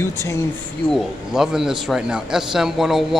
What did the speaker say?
Butane fuel, loving this right now. SM101.